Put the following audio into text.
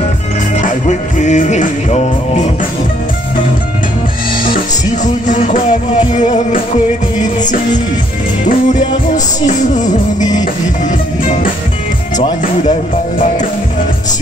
徘徊街路边，是分环境过日子，除了想你，怎样来排解？